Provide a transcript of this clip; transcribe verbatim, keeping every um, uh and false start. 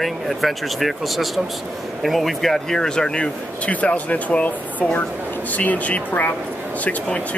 Adventures Vehicle Systems. And what we've got here is our new two thousand twelve Ford C N G Prop six point two.